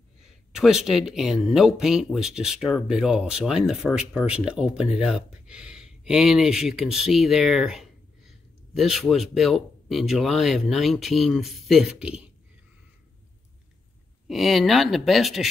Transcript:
twisted, and no paint was disturbed at all. So I'm the first person to open it up. And as you can see there, this was built in July of 1950. And not in the best of